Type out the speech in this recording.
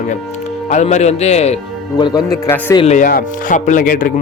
அது மாதிரி வந்து உங்களுக்கு வந்து க்ரஷ்ஷே இல்லையா அப்படிலாம் கேட்டிருக்கும்.